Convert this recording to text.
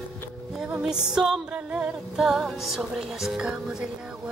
Llevo mi sombra alerta sobre las camas del agua.